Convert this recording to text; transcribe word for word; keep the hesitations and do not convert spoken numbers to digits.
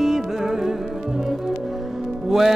When